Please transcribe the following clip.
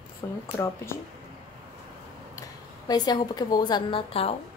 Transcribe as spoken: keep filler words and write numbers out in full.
Foi um cropped. Vai ser a roupa que eu vou usar no Natal.